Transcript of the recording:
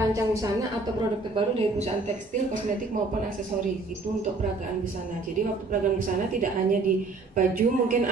Perancang busana atau produk terbaru dari perusahaan tekstil, kosmetik maupun aksesori. Itu untuk peragaan busana. Jadi waktu peragaan busana tidak hanya di baju, mungkin.